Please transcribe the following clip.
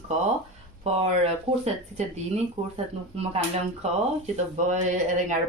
Kohë, por kurset, siç e dini, kurset nuk më kanë lënë kohë që të bëj edhe nga.